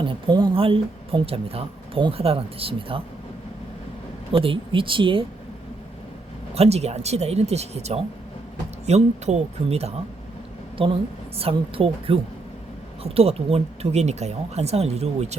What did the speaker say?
봉할 봉자입니다. 봉하다라는 뜻입니다. 어디 위치에 관직에 앉히다 이런 뜻이겠죠. 영토규입니다. 또는 상토규. 흑토가 두 개니까요. 한 쌍을 이루고 있죠.